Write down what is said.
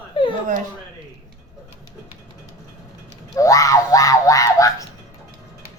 No weź.